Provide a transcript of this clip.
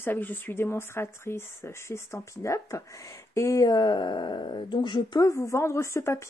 Vous savez que je suis démonstratrice chez Stampin' Up et donc je peux vous vendre ce papier.